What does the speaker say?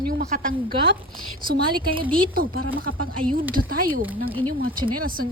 Nyo makatanggap, sumali kayo dito para makapag-ayuda tayo ng inyong mga tsinelas.